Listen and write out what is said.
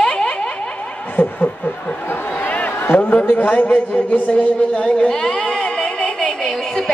नून रोटी खाएंगे, जिंदगी से नहीं बिताएंगे। नहीं नहीं नहीं नहीं, उससे।